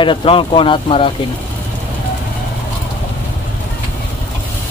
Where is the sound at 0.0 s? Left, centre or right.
Centre.